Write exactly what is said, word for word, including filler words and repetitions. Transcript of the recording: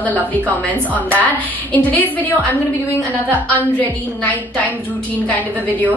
The lovely comments on that. In today's video, I'm going to be doing another unready nighttime routine kind of a video.